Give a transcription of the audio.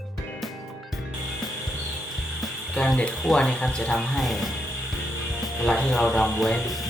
การเด็ดขั้วนี่ครับจะทำให้ เวลาที่เราดองบ๊วย